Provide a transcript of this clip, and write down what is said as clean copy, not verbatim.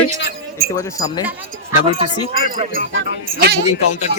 দেখতে পাচ্ছ সামনে WTC ticket booking counter.